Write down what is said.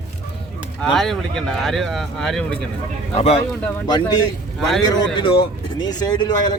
ആരെയും വിളിക്കണ്ട, ആരെയും വിളിക്കണ്ട. അപ്പൊ വണ്ടി റോട്ടിലോ നീ സൈഡിലോ ആയാലും.